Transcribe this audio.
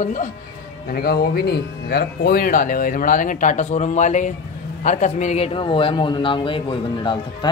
बंदा। मैंने कहा वो भी नहीं यार, कोई नहीं डालेगा इसमें, डालेंगे टाटा शोरूम वाले। हर कश्मीर गेट में वो है मोनू नाम का एक, वही बंदा डाल सकता है।